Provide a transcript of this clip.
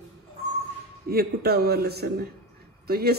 ये कुटा हुआ लहसुन है। तो ये।